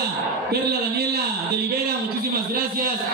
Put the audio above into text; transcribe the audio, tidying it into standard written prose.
Perla Daniela de Olivera, muchísimas gracias.